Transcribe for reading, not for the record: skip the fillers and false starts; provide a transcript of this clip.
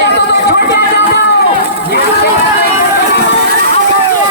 छोट्या जाधव.